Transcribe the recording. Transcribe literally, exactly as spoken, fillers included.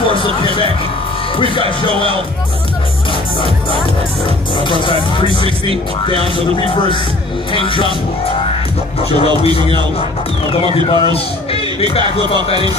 Force of Quebec. We've got Joel. Frontside three sixty down to the reverse hang drop. Joel weaving out of the monkey bars. Big backflip off that.